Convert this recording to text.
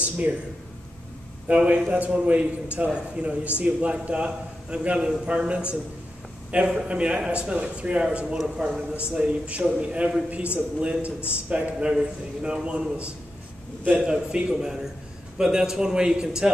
Smear. That way, that's one way you can tell if, you know, you see a black dot. I've gone to apartments and I spent like 3 hours in one apartment. This lady showed me every piece of lint and speck of everything, and not one was bed bug fecal matter. But that's one way you can tell.